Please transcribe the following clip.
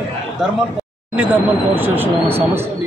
అన్ని thermal power స్టేషన్లో ఉన్న సమస్యలు.